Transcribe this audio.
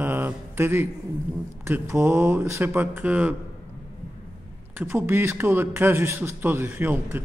Теди, какво все пак, какво би искал да кажеш с този филм?